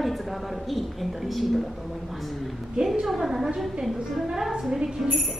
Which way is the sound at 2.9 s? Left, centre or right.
Centre.